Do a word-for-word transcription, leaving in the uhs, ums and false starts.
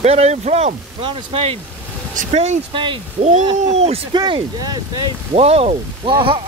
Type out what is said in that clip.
Where are you from? From Spain. Spain? Spain. 오, Spain. Yeah, Spain. Wow. Wow.